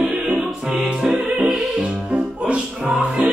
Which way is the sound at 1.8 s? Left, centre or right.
Centre.